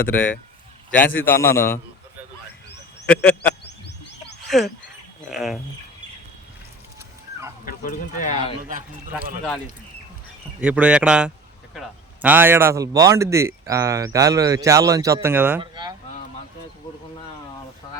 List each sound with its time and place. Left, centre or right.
0.9 s a man's voice: centre
3.1 s speech: centre
4.4 s a sound: centre
5.3 s speech: centre
7.6 s speech: left
10.6 s speech: centre